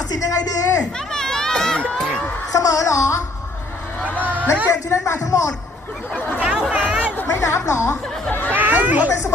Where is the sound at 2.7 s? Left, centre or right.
Left.